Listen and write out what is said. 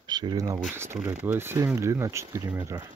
Ширина будет составлять 2,7, длина 4 метра.